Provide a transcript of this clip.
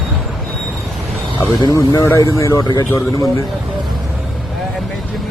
അപ്പൊ ഇതിന് മുന്നേ എവിടെ ആയിരുന്നു ഈ ലോട്ടറി കച്ചവടത്തിന് മുന്നേ? MIT.